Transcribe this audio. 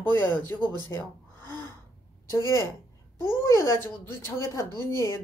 보여요. 찍어보세요. 저게 뿌얘가지고 저게 다 눈이에요.